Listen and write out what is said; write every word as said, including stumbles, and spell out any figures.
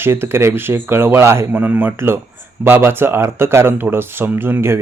शेतकऱ्याविषयी कळवळ आहे म्हणून म्हटलं बाबाचं अर्थकारण थोडं समजून घेऊया.